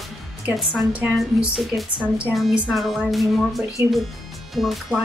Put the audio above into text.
get suntan, used to get suntan. He's not alive anymore, but he would look